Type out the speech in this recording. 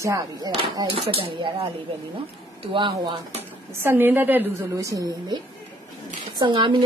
ရပြီ။အဲ့ဒါအဲ့ပတ်တန်လေးကအဲ့ဒါလေးပဲလीနော်။ သူကဟိုဟာဆက်နင်းတတ်တဲ့လူဆိုလို့ရှိရင်လေ15မိနစ်။